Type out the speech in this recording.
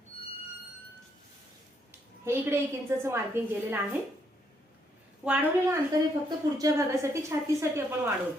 हे इकडे 1 इंचाचं मार्किंग केलेलं आहे. वाढवलेलं अंतर हे फक्त पुढच्या भागासाठी, छातीसाठी आपण वाढवतो.